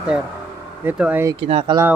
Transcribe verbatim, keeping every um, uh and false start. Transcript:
Ito ay kinakalaw.